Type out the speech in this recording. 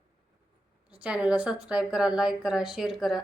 चॅनलला सबस्क्राईब करा, लाईक करा, शेअर करा.